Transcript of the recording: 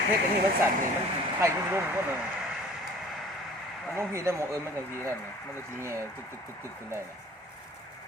เฮ็ดอันนี้มันสั่นนี่มันไข่มันสิลงก็เลย มันลงพี่ได้หมอเอิญมันจังสีนั่นนะมันจะสีแง่ตึกตึกตึกตึกขึ้นได้นะ